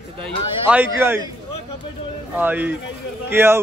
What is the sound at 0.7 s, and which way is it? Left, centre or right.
Speech, centre.